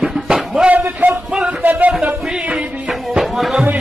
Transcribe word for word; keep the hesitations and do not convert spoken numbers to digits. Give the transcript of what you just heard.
ما ځکه خپل ته درته پرېږدي.